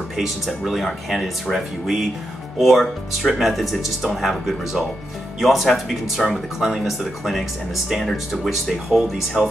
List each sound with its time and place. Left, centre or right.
0.5 s speech: centre
6.6 s speech: centre